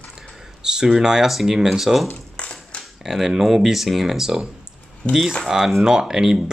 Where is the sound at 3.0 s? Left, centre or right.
Centre.